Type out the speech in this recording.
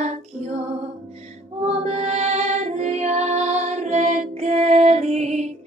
Omer reggelig.